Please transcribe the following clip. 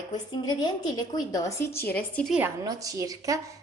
Questi ingredienti le cui dosi ci restituiranno circa